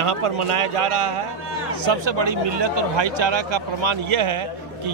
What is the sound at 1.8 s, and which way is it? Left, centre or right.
Speech, right.